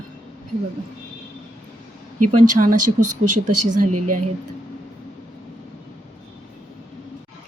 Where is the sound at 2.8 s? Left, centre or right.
Right.